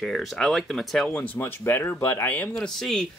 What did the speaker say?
Chairs. I like the Mattel ones much better, but I am going to see